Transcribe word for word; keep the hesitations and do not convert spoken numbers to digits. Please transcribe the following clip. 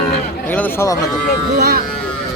এগুলো তো সব আপনাদের।